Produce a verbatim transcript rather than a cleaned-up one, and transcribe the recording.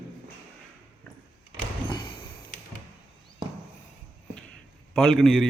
Balcony area.